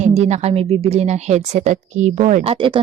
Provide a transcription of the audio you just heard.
Hindi na kami bibili ng headset at keyboard. At ito.